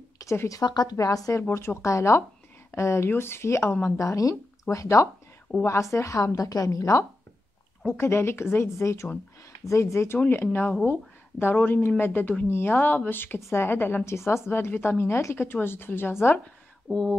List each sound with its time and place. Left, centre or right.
0.2 s speech: left
0.7 s speech: left
0.9 s speech: left
1.5 s a woman's voice: left
8.0 s a woman's voice: left
16.9 s speech: centre